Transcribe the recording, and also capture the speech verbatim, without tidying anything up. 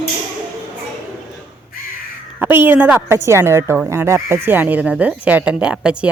അപ്പോൾ ഈ ഇരുന്നത് അപ്പച്ചിയാണ് കേട്ടോ. ഞങ്ങളുടെ അപ്പച്ചിയാണ് ഇരുന്നത്, ചേട്ടന്റെ അപ്പച്ചി.